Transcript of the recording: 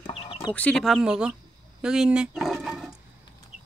복실이 밥 먹어. 여기 있네.